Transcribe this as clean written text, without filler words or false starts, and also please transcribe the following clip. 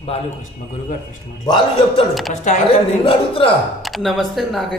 Balu first, మా గురుగారు first. Balu చెప్తాడు. ఫస్ట్ ఆయన. అరే నిన్ను అడుగుతున్నా. నమస్తే, నాకు.